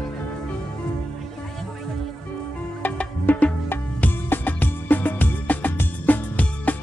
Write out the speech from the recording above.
(no speech)